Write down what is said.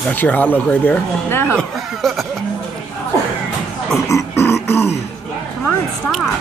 That's your hot look right there? No. Come on, stop.